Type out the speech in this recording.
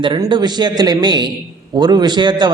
இந்த ரெண்டு விஷயத்திலையுமே ஒரு விஷயத்தை.